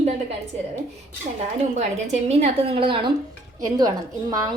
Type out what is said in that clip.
എന്താണ്ട് കാണിച്ചു തരാവേ. വേണ്ട, അതിന് മുമ്പ് കാണിക്കാം. ചെമ്മീനകത്ത് നിങ്ങൾ കാണും എന്തുവാണ് ഈ.